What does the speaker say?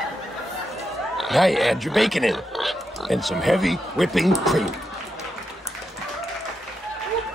Now you add your bacon in and some heavy whipping cream.